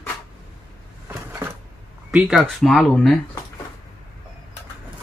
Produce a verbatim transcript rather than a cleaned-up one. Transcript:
Peacock small ஒன்று.